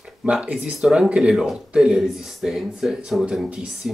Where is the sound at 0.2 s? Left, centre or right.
Centre.